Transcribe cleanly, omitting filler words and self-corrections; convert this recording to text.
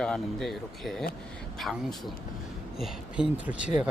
하는데 이렇게 방수, 예, 페인트를 칠해.